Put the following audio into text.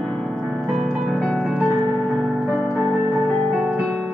(no speech)